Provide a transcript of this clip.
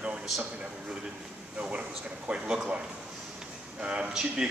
Going to something that we really didn't know what it was going to quite look like. She'd be